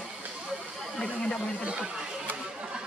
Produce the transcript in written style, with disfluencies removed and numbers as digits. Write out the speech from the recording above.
Bilangnya tidak boleh dekat-dekat.